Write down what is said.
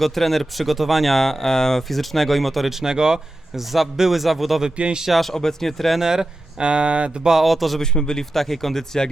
Trener przygotowania fizycznego i motorycznego, były zawodowy pięściarz, obecnie trener, dba o to, żebyśmy byli w takiej kondycji jak